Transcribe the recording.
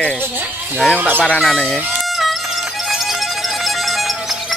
Gayeng tak paranane.